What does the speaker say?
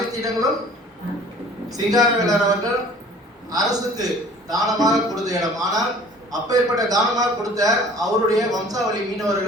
அனைத்து இடங்களும் சிங்காரவேலர் அவர்கள் அரசுக்கு தானமாக கொடுத்த இடம். ஆனால் அப்பேற்பட்ட தானமாக கொடுத்த அவருடைய வம்சாவளி மீனவர்கள்.